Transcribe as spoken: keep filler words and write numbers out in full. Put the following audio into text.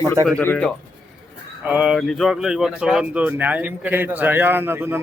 ಮಾಡ್ತಾ ಇದ್ದಾರೆ. ಆ, ನಿಜವಾಗ್ಲೂ ಇವತ್ತು ಒಂದು ನ್ಯಾಯಕ್ಕೆ ಜಯ ಅನ್ನೋದು.